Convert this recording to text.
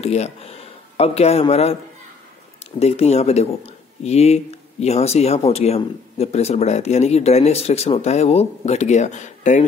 गया। अब क्या है हमारा, देखते हैं यहाँ पे देखो, ये यहाँ से यहाँ पहुंच गए हम जब प्रेशर बढ़ाया, यानी कि ड्राइनेस फ्रैक्शन होता है वो घट गया। ड्राइनेस।